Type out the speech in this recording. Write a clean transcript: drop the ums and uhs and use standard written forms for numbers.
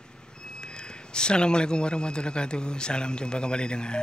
Assalamualaikum warahmatullahi wabarakatuh. Salam jumpa kembali dengan